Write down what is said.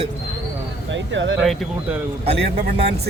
Rate കൂട്ടുകാർ. അലിയേട്ട.